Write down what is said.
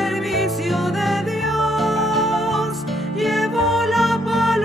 Servicio de Dios llevó la palabra.